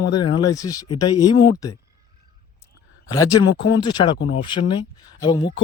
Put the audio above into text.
আমাদের অ্যানালাইসিস এটাই, এই মুহূর্তে রাজ্যের মুখ্যমন্ত্রী ছাড়া কোনো অপশন নেই এবং মুখ্য।